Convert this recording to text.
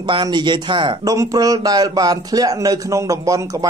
បាននិយាយថា ដុំព្រិលដែលបានធ្លាក់នៅក្នុងតំបន់ក្បែ